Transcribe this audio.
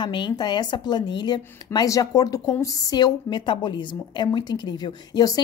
Ferramenta, essa planilha, mas de acordo com o seu metabolismo. É muito incrível. E eu sempre